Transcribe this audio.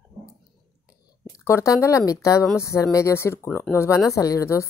Cortando la mitad vamos a hacer medio círculo. Nos van a salir dos